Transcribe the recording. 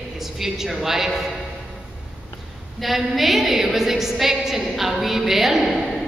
his future wife. Now Mary was expecting a wee bairn.